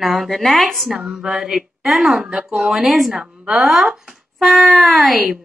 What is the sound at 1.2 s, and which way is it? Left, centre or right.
Mantra, centre.